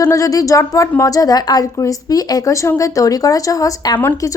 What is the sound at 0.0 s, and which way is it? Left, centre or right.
A woman's voice, left.